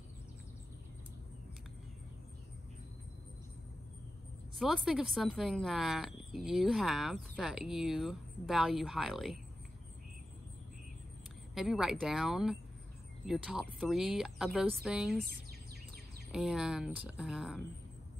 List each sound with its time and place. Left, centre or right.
4.6 s speech: centre
11.5 s speech: centre
16.3 s speech: centre